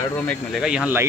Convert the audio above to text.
Room एक मिलेगा। यहाँ लाइट।